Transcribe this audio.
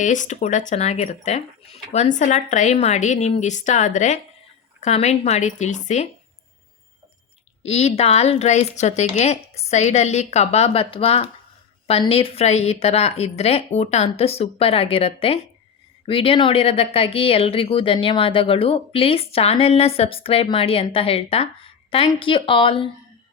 Taste ಕೂಡ ಚೆನ್ನಾಗಿರುತ್ತೆ. ಒಂದು ಸಲ ಟ್ರೈ ಮಾಡಿ, ನಿಮ್ಗೆ ಇಷ್ಟ ಆದರೆ ಕಮೆಂಟ್ ಮಾಡಿ ತಿಳಿಸಿ. ಈ ದಾಲ್ ರೈಸ್ ಜೊತೆಗೆ ಸೈಡಲ್ಲಿ ಕಬಾಬ್ ಅಥವಾ ಪನ್ನೀರ್ ಫ್ರೈ ಈ ಥರ ಇದ್ದರೆ ಊಟ ಅಂತೂ ಸೂಪರ್ ಆಗಿರುತ್ತೆ. ವಿಡಿಯೋ ನೋಡಿರೋದಕ್ಕಾಗಿ ಎಲ್ರಿಗೂ ಧನ್ಯವಾದಗಳು. ಪ್ಲೀಸ್ ಚಾನೆಲ್ನ ಸಬ್ಸ್ಕ್ರೈಬ್ ಮಾಡಿ ಅಂತ ಹೇಳ್ತಾ, thank you all.